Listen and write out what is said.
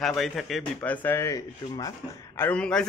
পাই থাকে বিপাশাৰ এইটো মাক। আৰু মোক আজি।